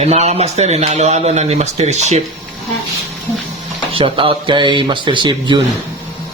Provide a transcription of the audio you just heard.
Eh, mga kamaster, hinalo-halo na ni Master Chef. Shout out kay Master Chef June.